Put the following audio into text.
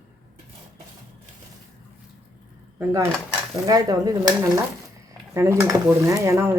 வெங்காயத்தை வந்து இது மாதிரி நல்லா பிணைஞ்சி விட்டு போடுங்க. ஏன்னா.